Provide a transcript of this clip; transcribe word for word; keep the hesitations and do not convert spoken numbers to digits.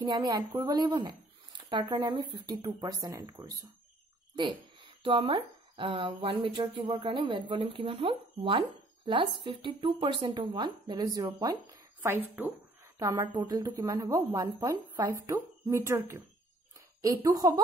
আমি এড কৰিব লাগিব নাই তাৰ কাৰণে আমি fifty two percent add কৰিছোঁ দেই তো আমাৰ ওৱান মিটাৰ কিউবৰ কাৰণে ৱেট ভলিউম কিমান হ'ল one plus fifty two percent of one that is zero point five two তো আমাৰ টোটেলটো কিমান হ'ব one point five two meter cube এইটো হ'ব।